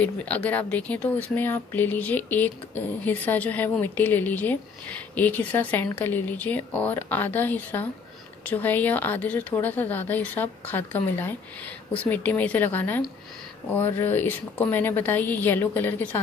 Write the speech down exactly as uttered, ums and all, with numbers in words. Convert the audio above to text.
अगर आप देखें तो इसमें आप ले लीजिए एक हिस्सा जो है वो मिट्टी ले लीजिए, एक हिस्सा सैंड का ले लीजिए और आधा हिस्सा जो है या आधे से थोड़ा सा ज़्यादा हिस्सा आप खाद का मिलाएं, उस मिट्टी में इसे लगाना है। और इसको मैंने बताया ये येलो कलर के साथ।